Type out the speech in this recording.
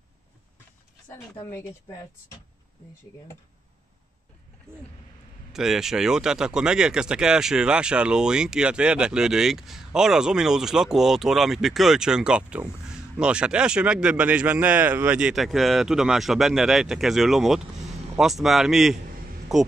Szerintem még egy perc, és igen. Teljesen jó, tehát akkor megérkeztek első vásárlóink, illetve érdeklődőink arra az ominózus lakóautóra, amit mi kölcsön kaptunk. Nos, hát első megdöbbenésben ne vegyétek tudomásra benne rejtekező lomot, azt már mi